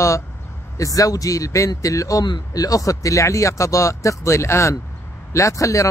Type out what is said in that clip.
الزوجة، البنت، الأم، الأخت اللي عليها قضاء تقضي الآن، لا تخلي.